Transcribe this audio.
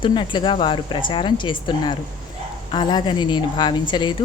తున్నట్లుగా వారు ప్రచారం చేస్తున్నారు. అలాగని నేను భావించలేదు.